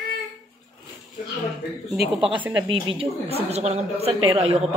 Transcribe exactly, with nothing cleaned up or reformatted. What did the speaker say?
Hindi ko pa kasi nabibidyo. Gusto, gusto ko lang buksan pero ayoko pa.